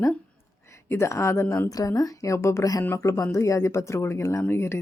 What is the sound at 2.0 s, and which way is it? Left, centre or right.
Speech, left.